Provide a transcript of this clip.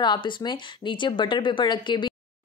आप इसमें नीचे बटर पेपर रख के भी।